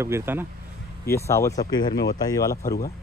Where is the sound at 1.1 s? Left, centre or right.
Centre.